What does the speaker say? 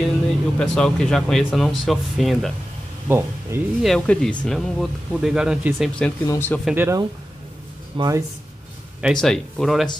E o pessoal que já conheça não se ofenda. Bom, e é o que eu disse, né? Eu não vou poder garantir 100% que não se ofenderão, mas é isso aí. Por hora é só.